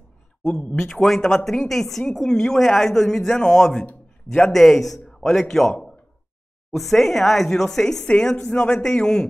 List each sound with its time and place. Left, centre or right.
0.5 s a woman's voice: left
1.0 s a woman's voice: centre